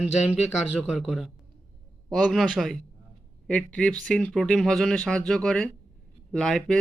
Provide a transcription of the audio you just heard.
এনজাইমকে কার্যকর করা। অগ্নাশয়, এর ট্রিপসিন প্রোটিন হজমে সাহায্য করে। লাইপেজ।